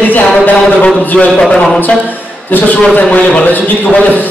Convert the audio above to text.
चाहिँ हाम्रो दामोदर गौतम ज्यू अहिले कतारमा हुनुहुन्छ, त्यसको स्वर चाहिँ मैले भन्दैछु। गीतको बोल।